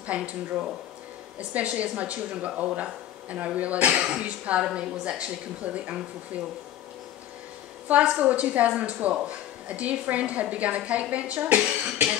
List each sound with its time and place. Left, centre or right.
0.0 s speech: right
7.9 s speech: right